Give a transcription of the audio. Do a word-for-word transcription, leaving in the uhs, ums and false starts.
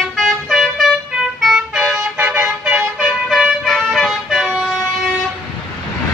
(no speech)